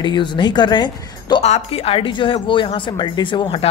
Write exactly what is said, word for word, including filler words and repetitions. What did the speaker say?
Use नहीं कर रहे हैं, तो आपकी आईडी जो है वो यहाँ से मल्टी से वो हटा।